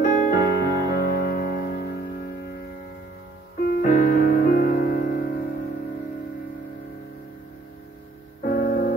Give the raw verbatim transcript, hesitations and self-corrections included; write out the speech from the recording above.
(no speech)